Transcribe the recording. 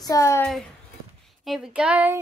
So here we go.